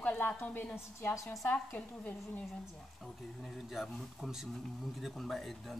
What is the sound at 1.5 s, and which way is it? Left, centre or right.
Speech, left.